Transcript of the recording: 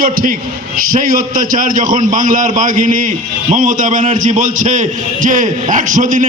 ঠিক সেই অত্যাচার যখন বাংলার বাঘিনী মমতা ব্যানার্জি বলছে যে 100 দিনের।